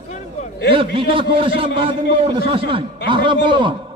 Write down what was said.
Video ko'rish ham ba'zimga urdi, shoshmang. Bahrom polvon.